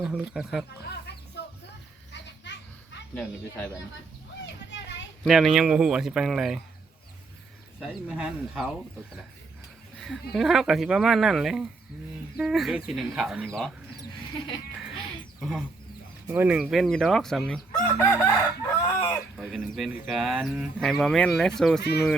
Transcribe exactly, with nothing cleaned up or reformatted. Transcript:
หลุดคัก เรื่องนี้ไปใช้แบบนี้ ๆแนวนี้ยังบ่ฮู้ว่าสิไปทางใด ใช้มือหันเขาตัวกระดา เฮาก็สิประมาณนั้นแหละ หรือสีหนึ่งขาวนี่บ่ ว่าหนึ่งเป็นอยู่ดอกซำนี้ ปล่อยกันหนึ่งเป็นคือกัน ให้บ่แม่นและโซสีมือ